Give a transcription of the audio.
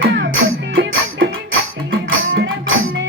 பொட்டி வண்டி கட்டி வார பொண்ணு.